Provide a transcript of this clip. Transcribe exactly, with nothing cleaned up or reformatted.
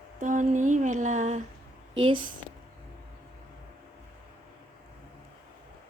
ตอนนี้เวลา It's.